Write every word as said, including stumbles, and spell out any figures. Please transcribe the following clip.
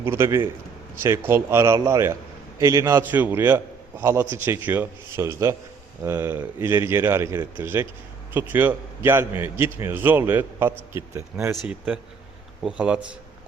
Burada bir şey kol ararlar ya. Elini atıyor buraya, halatı çekiyor sözde. Ee, ileri geri hareket ettirecek. Tutuyor, gelmiyor, gitmiyor, zorluyor, pat gitti. Neresi gitti? Bu halat.